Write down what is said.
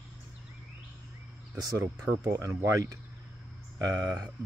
This little purple and white